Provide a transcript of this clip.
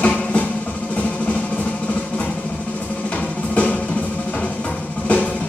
(no speech)